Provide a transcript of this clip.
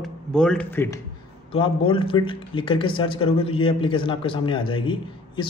Bolt fit. तो आप bolt fit लिख करके सर्च करोगे तो ये एप्लीकेशन आपके सामने आ जाएगी। इस